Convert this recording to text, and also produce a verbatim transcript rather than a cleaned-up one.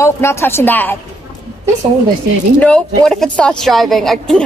Nope, not touching that. This all the thirty. Nope. What if it starts driving? I,